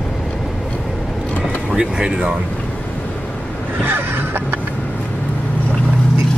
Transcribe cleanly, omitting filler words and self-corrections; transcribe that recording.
We're getting hated on.